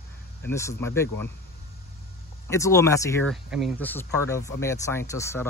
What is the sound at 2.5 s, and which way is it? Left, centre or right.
Speech, centre.